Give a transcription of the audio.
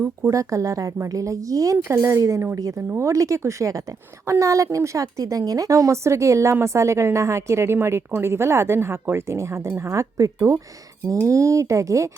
ಕೂಡ colour add ಮಾಡಲಿಲ್ಲ. ಏನು ಕಲರ್ ಇದೆ ನೋಡಿ, ಅದು ನೋಡಲಿಕ್ಕೆ ಖುಷಿ ಆಗುತ್ತೆ. ಒಂದು 4 ನಿಮಿಷ ಆಗ್ತಿದ್ದಂಗೆ ನಾವು ಮೊಸರಿಗೆ ಎಲ್ಲ ಮಸಾಲೆಗಳನ್ನ ಹಾಕಿ ರೆಡಿ ಮಾಡಿ ಇಟ್ಕೊಂಡಿದ್ದೀವಲ್ಲ, ಅದನ್ನು ಹಾಕ್ಕೊಳ್ತೀನಿ. ಅದನ್ನು ಹಾಕಿಬಿಟ್ಟು ನೀಟಾಗಿ.